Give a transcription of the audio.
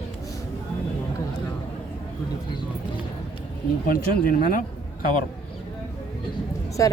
కొంచెం దీని మీద కవర్.